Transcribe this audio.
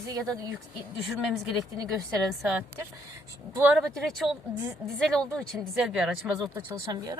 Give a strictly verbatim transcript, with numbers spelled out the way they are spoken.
Ya da yük- düşürmemiz gerektiğini gösteren saattir. Bu araba direkt dizel olduğu için, dizel bir araç, mazotla çalışan bir araç.